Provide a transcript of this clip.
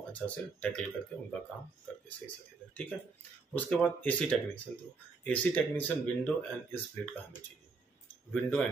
अच्छा से टैकल करके उनका काम करके सही सकेगा, ठीक है। उसके बाद एसी टेक्नीशियन, तो AC technician window and split का हमें चाहिए, विंडो।